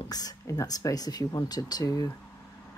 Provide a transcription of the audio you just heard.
In that space if you wanted to.